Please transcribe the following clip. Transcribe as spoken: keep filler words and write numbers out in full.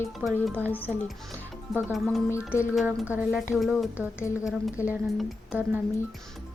एक पळी बास झाली. बघा, मग मी तेल गरम करायला ठेवलं होतं. तेल गरम केल्यानंतर ना मी.